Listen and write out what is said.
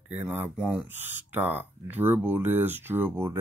And I won't stop. Dribble this, dribble